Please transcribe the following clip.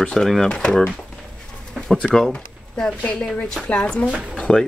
We're setting up for, what's it called? The platelet-rich plasma.